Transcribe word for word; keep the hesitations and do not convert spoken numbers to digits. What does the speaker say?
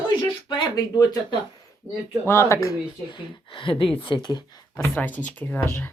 Той же ж перший, доця, та не це, а Вона так- дивись, який. Дивіться, які посрачнички в'яже.